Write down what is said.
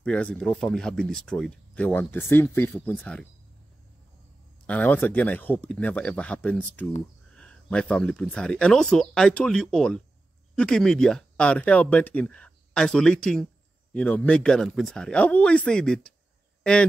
In the royal family have been destroyed. They want the same fate for Prince Harry. And once again, I hope it never ever happens to my family, Prince Harry. And also, I told you all, UK media are hell-bent in isolating, Meghan and Prince Harry. I've always said it. And